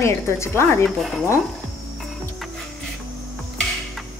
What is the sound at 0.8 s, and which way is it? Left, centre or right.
Speech, centre.